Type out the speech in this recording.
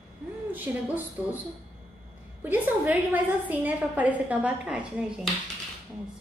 O cheiro é gostoso. Podia ser um verde mais assim, né? Pra parecer com abacate, né, gente? Vamos.